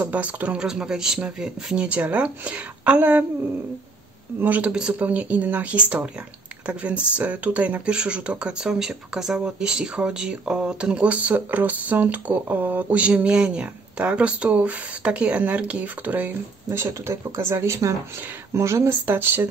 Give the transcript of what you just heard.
Osoba, z którą rozmawialiśmy w niedzielę, ale może to być zupełnie inna historia. Tak więc tutaj na pierwszy rzut oka, co mi się pokazało, jeśli chodzi o ten głos rozsądku, o uziemienie, tak? Po prostu w takiej energii, w której my się tutaj pokazaliśmy, możemy stać się